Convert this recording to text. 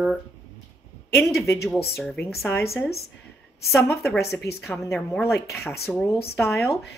Individual serving sizes. Some of the recipes come and they're more like casserole style.